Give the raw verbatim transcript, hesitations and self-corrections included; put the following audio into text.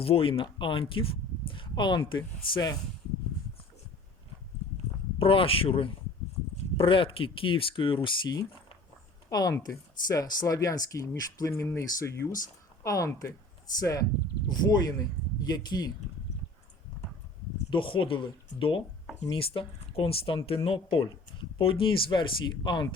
Воїна антів. Анти – це пращури, предки Київської Русі. Анти – це слав'янський міжплемінний союз. Анти – це воїни, які доходили до міста Константинополь. По одній з версій, анти.